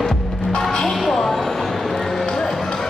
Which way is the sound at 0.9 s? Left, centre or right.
Centre.